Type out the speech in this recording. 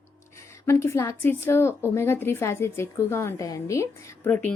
మనకి flax సీడ్స్లో omega 3 ఫ్యాసిడ్స్ ఎక్కువగా ఉంటాయండి. ప్రోటీన్.